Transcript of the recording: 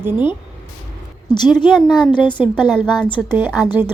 ಇದ್ದೀನಿ. ಜೀರಿಗೆ ಅನ್ನ ಅಂದರೆ ಸಿಂಪಲ್ ಅಲ್ವಾ ಅನಿಸುತ್ತೆ, ಆದರೆ.